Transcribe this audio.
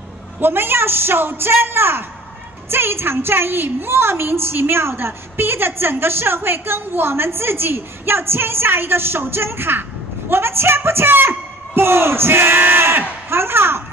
我们要守贞了。这一场战役莫名其妙的逼着整个社会跟我们自己要签下一个守贞卡，我们签不签？不签。很好。